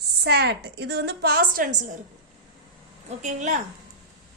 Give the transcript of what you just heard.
Sat. இது வந்து past டென்ஸில் இருக்கும், ஓகேங்களா?